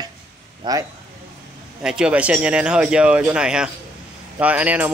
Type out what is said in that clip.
Đấy. Này chưa vệ sinh cho nên hơi dơ chỗ này ha. Rồi anh em nào.